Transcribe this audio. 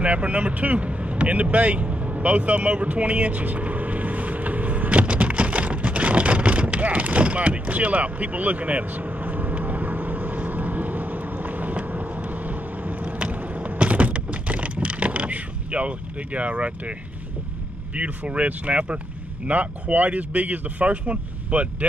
Snapper number 2 in the bay. Both of them over 20 inches. God almighty, chill out, people looking at us. Y'all look at that guy right there. Beautiful red snapper. Not quite as big as the first one, but